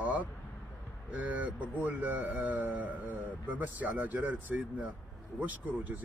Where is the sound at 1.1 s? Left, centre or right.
Right.